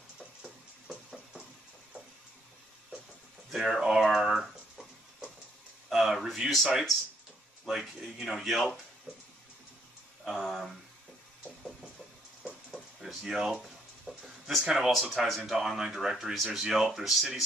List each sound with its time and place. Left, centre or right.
0.4 s music: centre
3.5 s speech: centre
5.9 s speech: centre
10.2 s speech: centre
12.7 s a sound: centre
14.6 s speech: centre
14.9 s speech: centre